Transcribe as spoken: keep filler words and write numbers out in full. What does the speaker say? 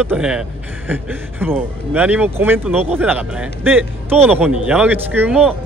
ょっとね、もう何もコメント残せなかったね。で、当の本人山口くんも。